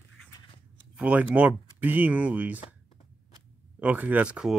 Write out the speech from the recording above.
For like more B movies. Okay, that's cool.